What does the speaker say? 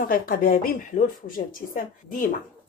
غيبقى بابي محلول في وجه ابتسام ديما.